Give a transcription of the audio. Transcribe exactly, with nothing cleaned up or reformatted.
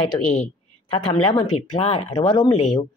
ตัวเอง ถ้าทำแล้วมันผิดพลาดหรือว่าล้มเหลว